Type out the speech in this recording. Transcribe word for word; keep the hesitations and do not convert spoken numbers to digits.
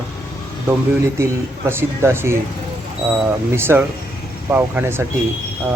डोंबिवलीतील प्रसिद्ध अशी अ, मिसळ पाव खाण्यासाठी.